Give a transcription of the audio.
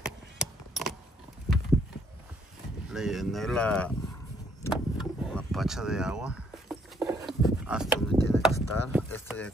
Le llené la pacha de agua hasta donde tiene que estar. Este de